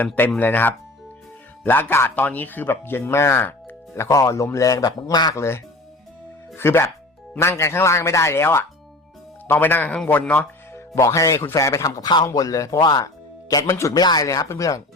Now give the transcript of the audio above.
เต็มๆเลยนะครับ และอากาศตอนนี้คือแบบเย็นมาก แล้วก็ลมแรงแบบมากๆเลย คือแบบนั่งกันข้างล่างไม่ได้แล้วอ่ะ ต้องไปนั่งกันข้างบนเนาะ บอกให้คุณแฟนไปทำกับข้าวข้างบนเลย เพราะว่าแก๊สมันจุดไม่ได้เลยครับเพื่อนๆ